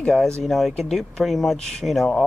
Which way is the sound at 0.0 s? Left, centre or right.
Centre.